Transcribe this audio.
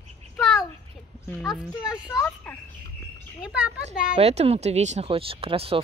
Палки. А в кроссовках не попадают. Поэтому ты вечно хочешь кроссовки.